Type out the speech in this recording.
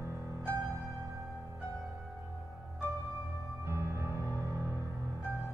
(no speech)